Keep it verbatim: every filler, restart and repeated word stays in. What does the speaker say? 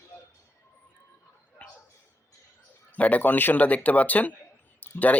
গাড়িটার কন্ডিশনটা দেখতে পাচ্ছেন। যারা।